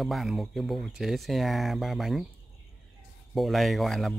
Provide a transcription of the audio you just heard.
Các bạn một cái bộ chế xe ba bánh. Bộ này gọi là.